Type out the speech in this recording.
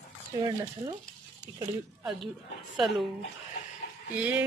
చూడండి అసలు ఇక్కడ అసలు ఏ.